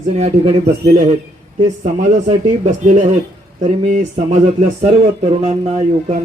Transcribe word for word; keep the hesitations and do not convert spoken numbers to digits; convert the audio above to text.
जण या ठिकाणी बसलेले आहेत, ते समाजासाठी बसलेले आहेत. तरी मी समाजातल्या सर्व तरुणांना, युवकांना.